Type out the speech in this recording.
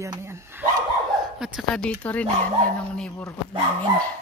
Yan, yan. At saka dito rin yan, yan ang neighborhood namin.